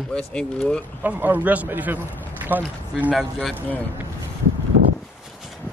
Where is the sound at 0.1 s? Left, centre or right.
Centre.